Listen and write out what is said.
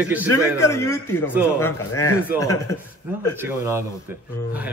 自分から言うっていうのもなんかね。そう。なんか違うなと思って。はい。